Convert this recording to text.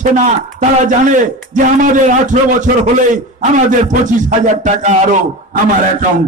না, তারা জানে যে আমাদের 18 বছর হলেই আমাদের 25,000 টাকা আরো আমার অ্যাকাউন্ট।